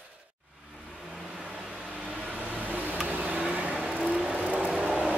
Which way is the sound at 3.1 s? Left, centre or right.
Right.